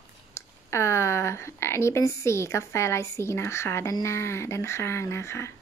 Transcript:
อันนี้เป็นสีกาแฟลายสีนะคะ ด้านหน้าด้านข้างนะคะ